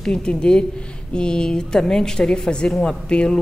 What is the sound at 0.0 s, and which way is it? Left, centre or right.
A woman's voice, centre.